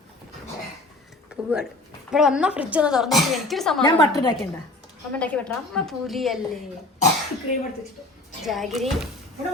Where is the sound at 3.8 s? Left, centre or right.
Centre.